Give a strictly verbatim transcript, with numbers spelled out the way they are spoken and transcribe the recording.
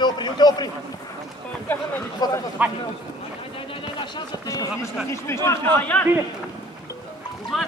Opri, nu te opri! Hai! Hai, hai, hai, hai, așează-te! Bine!